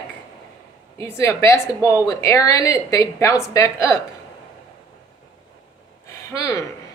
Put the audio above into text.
You see a basketball with air in it, they bounce back up.